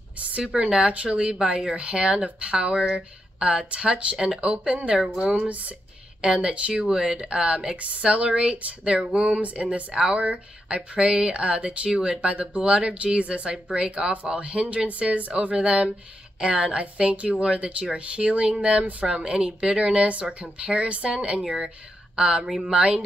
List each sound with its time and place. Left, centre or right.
0.7 s speech: right
5.2 s speech: right
6.2 s speech: right
6.7 s speech: centre